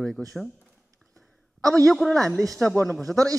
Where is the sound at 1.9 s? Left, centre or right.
Centre.